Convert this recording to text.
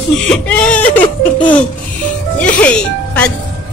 Yay!